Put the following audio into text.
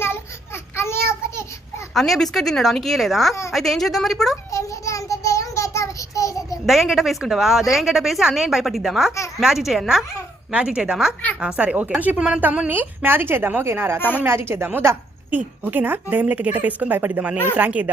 అన్నయ్య ఒకటి. అన్నయ్య బిస్కెట్ తిన్నాడు, అనికి లేదా? అయితే ఏం చేద్దాం మరి ఇప్పుడు? ఏం చేద్దాం అంటే దయ్యం గెటప్ చేసేద్దాం. దయ్యం గెటప్ వేసుకుంటావా? దయ్యం గెటప్ వేసి అన్నయ్యని భయపట్టిద్దామా? మ్యాజిక్ చేయన్నా? మ్యాజిక్ చేద్దామా? సరే, ఓకే. ఇప్పుడు మనం తమ్ముడిని మ్యాజిక్ చేద్దాం, ఓకేనా? రా, తమ్ముని మ్యాజిక్ చేద్దాము, దా. ఓకేనా? దయ్యం లెక్క గెటప్ వేసుకుని భయపడిద్దాం అన్నయ్య, ఫ్రాంక్ చేద్దాం.